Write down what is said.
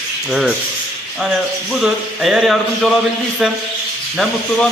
Evet. Hani budur. Eğer yardımcı olabildiysem ne mutlu bana.